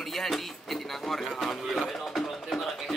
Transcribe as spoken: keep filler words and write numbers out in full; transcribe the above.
Kuliah di Jatinangor ya. Alhamdulillah.